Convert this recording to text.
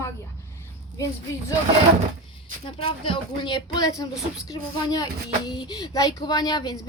Magia. Więc widzowie, naprawdę ogólnie polecam do subskrybowania i lajkowania, więc.